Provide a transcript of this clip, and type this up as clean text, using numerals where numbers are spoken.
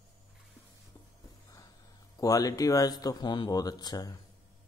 Quality wise तो phone बहुत अच्छा है।